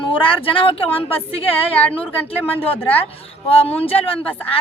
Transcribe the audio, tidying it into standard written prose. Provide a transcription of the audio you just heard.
ನೂರಾರು ಜನ ಹೋಗಿ ಒಂದು ಬಸ್ಸಿಗೆ 200 ಗಂಟ್ಲೆ ಮಂದಿ ಹೋದ್ರೆ ಮುಂಜಾನೆ ಒಂದು ಬಸ್.